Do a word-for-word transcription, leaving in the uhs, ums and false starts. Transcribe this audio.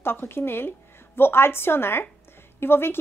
Toco aqui nele, vou adicionar e vou vir aqui.